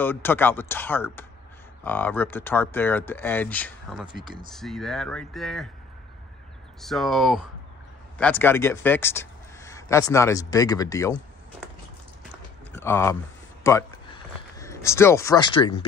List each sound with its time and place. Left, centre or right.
0.0 s speech: centre
6.8 s speech: centre
12.7 s speech: centre
13.7 s a sound: centre